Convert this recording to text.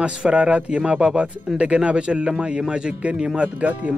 የማስፈራራት፣ የማባባት፣ እንደገና በጨለማ የማጀገን፣ የማትጋት።